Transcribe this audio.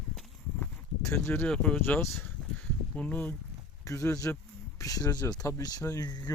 Tencereye koyacağız. Bunu güzelce pişireceğiz. Tabi içine.